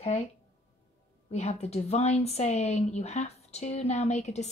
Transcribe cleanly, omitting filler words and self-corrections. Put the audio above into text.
Okay? We have the divine saying you have to now make a